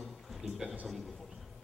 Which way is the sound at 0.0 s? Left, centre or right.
Centre.